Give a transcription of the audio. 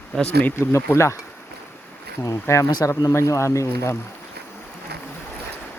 Tapos may itlog na pula. Oh, kaya masarap naman yung aming ulam.